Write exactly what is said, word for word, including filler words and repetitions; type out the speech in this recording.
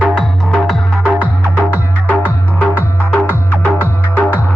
(no speech)